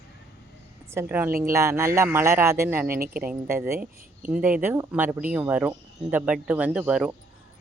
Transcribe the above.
சொல்கிறோம் இல்லைங்களா, நல்லா மலராதுன்னு நான் நினைக்கிறேன். இந்த இது மறுபடியும் வரும். இந்த பட்டு வந்து வரும்.